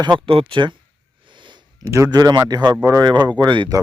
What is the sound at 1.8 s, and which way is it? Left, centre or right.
Speech, right.